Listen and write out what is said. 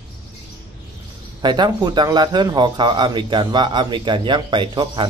ၽၢႆႇတၢင်းၽူႈတၢင်လၢတ်ႈႁိူၼ်းႁေႃၶၢဝ်ဢမေႇရိၵၢၼ်ႇဝႃႈ ဢမေႇရိၵၢၼ်ႇယင်းပႆႇထူပ်းႁၼ်